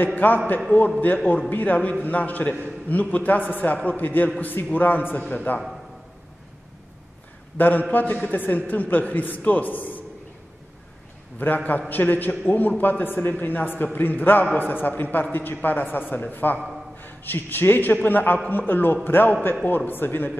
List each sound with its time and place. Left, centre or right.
0.0 s a man's voice: left
7.5 s a man's voice: left
11.3 s a man's voice: left